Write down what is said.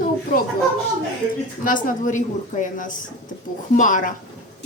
Пробую. У нас на дворі гуркає нас, типу, хмара.